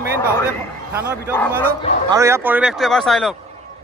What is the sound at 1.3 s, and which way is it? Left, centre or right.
Speech, centre.